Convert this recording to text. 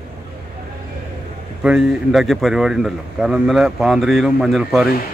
ഇപ്പോൾ ഈ ഉണ്ടാക്കിയ പരിപാടി ഉണ്ടല്ലോ, കാരണം ഇന്നലെ പാന്ത്രിയിലും മഞ്ഞൾപ്പാറയും.